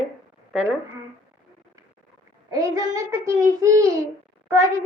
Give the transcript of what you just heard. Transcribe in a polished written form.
তাই না? হ্যাঁ, এই জন্যই তো কিনেছি। কয়দিন।